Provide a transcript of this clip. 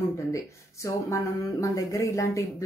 ఉంటుంది. సో మనం మన దగ్గర ఇలాంటి